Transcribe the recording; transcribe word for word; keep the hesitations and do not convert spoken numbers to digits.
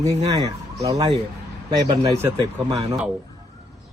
ง่ายๆอ่ะเราไล่ไล่บันได step เข้ามาเนาะ